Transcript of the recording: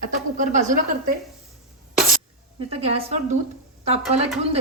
आता कुकर बाजूला करते. मी आता गॅसवर दूध तापवायला ठेवून.